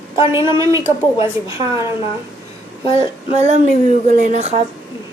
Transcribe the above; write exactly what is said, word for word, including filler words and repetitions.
ตอนนี้เราไม่มีกระปุกแบบสิบห้าแล้วนะ มามาเริ่มรีวิวกันเลยนะครับ